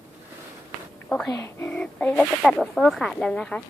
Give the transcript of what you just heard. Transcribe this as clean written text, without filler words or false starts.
โอเค ตอนนี้เราก็ตัดวาฟเฟิลขาดแล้วนะคะ